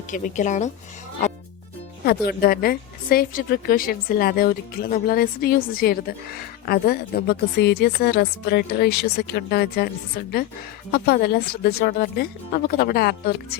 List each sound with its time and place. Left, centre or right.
0.1 s speech: left
2.0 s a woman's voice: left
10.9 s a woman's voice: left